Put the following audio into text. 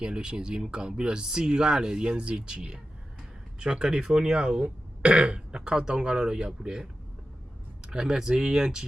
ပြန်လို့ရှိရင်ဈေးမကောင်းပြီးတော့ဆီကလည်းရမ်းဈေးကြီးတယ်ကျွန်တော်ကယ်လီဖိုးနီးယားကိုတစ်ခေါက်သုံးခေါက်တော့ရောက်ဖူးတယ်ဒါပေမဲ့ဈေးရမ်းကြီး။